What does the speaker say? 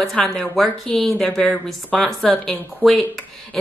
What time they're working, they're very responsive and quick.